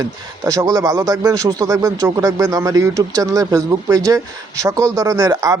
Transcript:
তা সকলে ভালো থাকবেন, সুস্থ থাকবেন, চোখ রাখবেন আমার ইউটিউব চ্যানেলে, ফেসবুক পেজে সকল ধরনের।